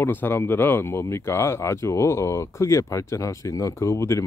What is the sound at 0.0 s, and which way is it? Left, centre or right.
Speech, left.